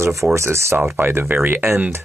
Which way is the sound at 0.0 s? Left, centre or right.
Right.